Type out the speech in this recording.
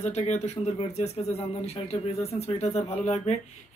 টাকা এত সুন্দর গর্জিয়াস কাজে জামদানি শাড়িটা পেয়ে যাচ্ছেন। সো এটা যার ভালো লাগবে।